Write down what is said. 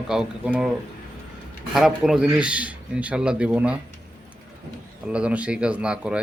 কাউকে কোনো খারাপ কোনো জিনিস ইনশাল্লাহ দেব না। আল্লাহ যেন সেই কাজ না করায়।